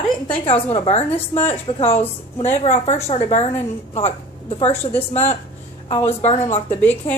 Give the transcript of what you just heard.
I didn't think I was going to burn this much because whenever I first started burning, like the first of this month, I was burning like the big